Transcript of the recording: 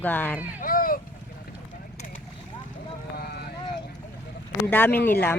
Lugar. Ang dami nila.